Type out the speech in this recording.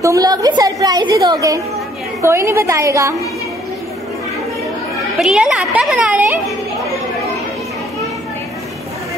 तुम लोग भी सरप्राइज ही दोगे, कोई नहीं बताएगा। प्रियल आता बनाने?